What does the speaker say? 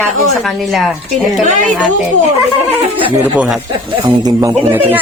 Natin sa kanila. Ito na lang atin. Siguro po lahat, ang timbang po nito.